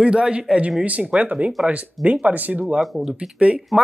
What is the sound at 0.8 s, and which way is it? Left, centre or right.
Speech, right.